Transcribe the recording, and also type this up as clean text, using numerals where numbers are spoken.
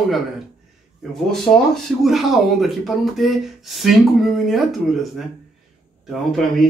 Galera. Eu vou só segurar a onda aqui para não ter 5 mil miniaturas, né? Então, para mim,